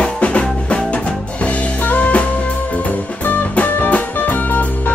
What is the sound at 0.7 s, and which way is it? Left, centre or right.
Music, left.